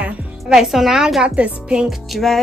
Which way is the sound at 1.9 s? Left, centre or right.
Centre.